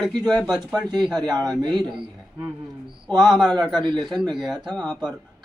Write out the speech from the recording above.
लड़की जो है बचपन से ही हरियाणा में ही रही है। वहाँ हमारा लड़का रिलेशन में गया था, वहाँ पर।